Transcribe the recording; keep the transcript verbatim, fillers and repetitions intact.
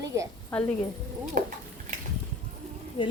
ಅಲ್ಲಿಗೆ. ಅಲ್ಲಿಗೆ.